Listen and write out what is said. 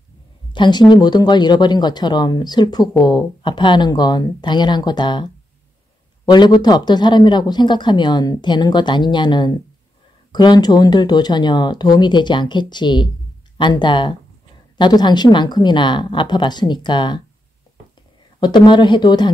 당신이 모든 걸 잃어버린 것처럼 슬프고 아파하는 건 당연한 거다. 원래부터 없던 사람이라고 생각하면 되는 것 아니냐는 그런 조언들도 전혀 도움이 되지 않겠지. 안다. 나도 당신만큼이나 아파봤으니까. 어떤 말을 해도